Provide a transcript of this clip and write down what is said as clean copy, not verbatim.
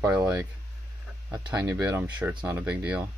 By like a tiny bit, I'm sure it's not a big deal.